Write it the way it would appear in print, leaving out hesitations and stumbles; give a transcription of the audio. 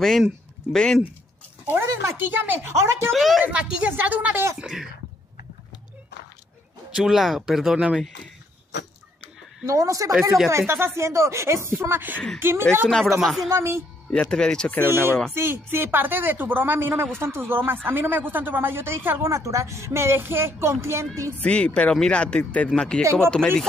Ven, ven. Ahora desmaquíllame. Ahora quiero que me desmaquilles ya de una vez. Chula, perdóname. No, no se vale lo que me estás haciendo. Es broma. ¿Qué mira lo que Es una me estás broma. haciendo a mí? Ya te había dicho que era una broma. Sí, parte de tu broma. A mí no me gustan tus bromas. A mí no me gustan tus bromas. Yo te dije algo natural. Me dejé, confié en ti. Sí, pero mira, te maquillé como tú me dijiste.